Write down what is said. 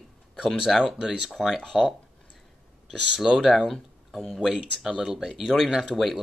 comes out that is quite hot, just slow down and wait a little bit. You don't even have to wait.